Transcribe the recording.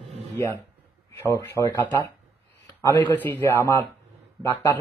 জিয়ার সরকার। আমি কইছি যে আমার ডাক্তার।